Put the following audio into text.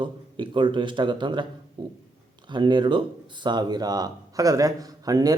Equal to ಎಷ್ಟಾಗುತ್ತೆ ಅಂದ್ರೆ 12,000. ಹಾಗಾದರೆ 12.